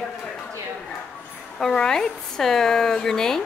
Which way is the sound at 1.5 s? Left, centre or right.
Centre.